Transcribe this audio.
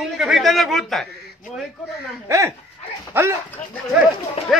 के भीतर ना घुसता है। ए, हल्ला।